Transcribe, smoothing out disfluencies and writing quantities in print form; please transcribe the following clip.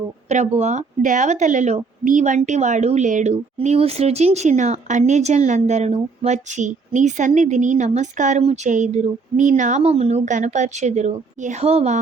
ప్రభువా, దేవతలలో నీ వంటి వాడు లేడు. నీవు సృజించిన అన్యజనులందరూ వచ్చి నీ సన్నిధిని నమస్కారము చేయుదురు, నీ నామమును ఘనపరచుదురు. యెహోవా.